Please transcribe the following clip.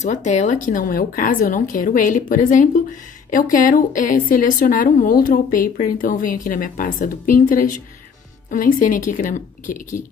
Sua tela, que não é o caso, eu não quero ele, por exemplo. Eu quero selecionar um outro wallpaper, então eu venho aqui na minha pasta do Pinterest. Eu nem sei nem que